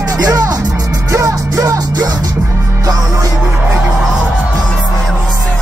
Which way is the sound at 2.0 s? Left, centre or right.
Right.